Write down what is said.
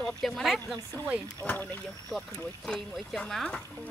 ប់ចឹងមកណា នឹងស្រួយ អូនេះយើងផ្ទាប់ជាមួយជីមួយចឹងមក។